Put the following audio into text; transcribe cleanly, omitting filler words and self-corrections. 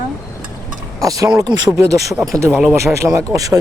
আসসালামু আলাইকুম সুপ্রিয় দর্শক, আপনাদের ভালোবাসা আসলাম এক অসহায়।